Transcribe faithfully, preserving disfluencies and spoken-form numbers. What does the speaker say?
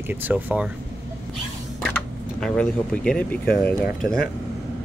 It so far. I really hope we get it because after that,